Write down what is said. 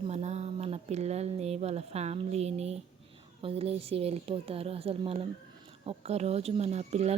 మన పిల్లల్ని వాళ్ళ ఫ్యామిలీని వదిలేసి వెళ్ళిపోతారు. అసలు మనం ఒక్కరోజు మన పిల్లలు.